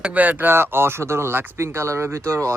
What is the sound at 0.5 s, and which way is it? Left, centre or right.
Speech, right.